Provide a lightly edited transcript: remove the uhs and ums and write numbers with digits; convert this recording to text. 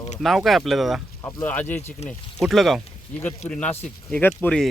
नाव काय आपलं दादा? आपलं अजय चिकणे. कुठलं गाव? इगतपुरी, नाशिक. इगतपुरी.